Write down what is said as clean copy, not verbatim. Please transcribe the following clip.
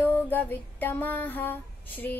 योगवित्तमाः। Shri.